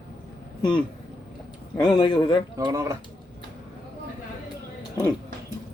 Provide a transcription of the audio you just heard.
അങ്ങനെ നോക്കിയോ? നോക്കട്ടെ നോക്കട്ടെ.